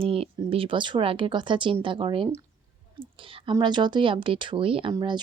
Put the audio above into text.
20 বছর আগের কথা চিন্তা করেন, আমরা যতই আপডেট হই, আমরা।